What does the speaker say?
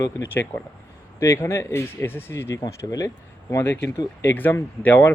কিন্তু চেক করা। তো এখানে এই এসএসসি জিডি কনস্টেবলে তোমাদের কিন্তু এক্সাম দেওয়ার।